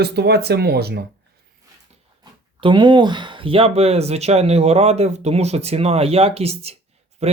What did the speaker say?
Користуватися можна. Тому я би, звичайно, його радив, тому що ціна, якість.